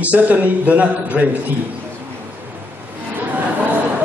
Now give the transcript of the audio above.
Certainly do not drink tea.